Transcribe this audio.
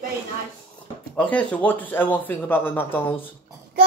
Very nice. Okay, so what does everyone think about the McDonald's?